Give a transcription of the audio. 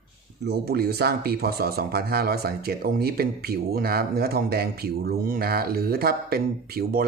หลวงปู่หลิวสร้างปีพศ 2537 องค์นี้เป็นผิวนะเนื้อทองแดงผิวรุ้งนะฮะหรือถ้าเป็นผิวโบ